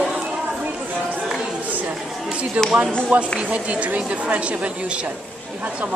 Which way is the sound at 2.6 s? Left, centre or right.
Right.